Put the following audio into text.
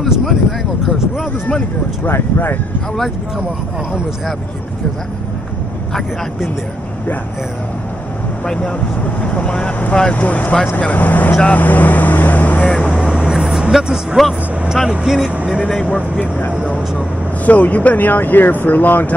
This money, I ain't gonna curse. Where all this money going to? Right. I would like to become a homeless advocate because I've been there. Yeah. And right now, this is what keeps my mind occupied, is doing these bikes. I got a job doing it. And if nothing's rough trying to get it, then it ain't worth getting, you know. So you've been out here for a long time.